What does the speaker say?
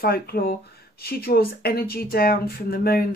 Folklore, she draws energy down from the moon.